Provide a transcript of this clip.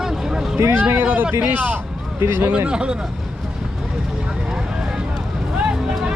30 ভেঙে কত? 30 ভেঙে।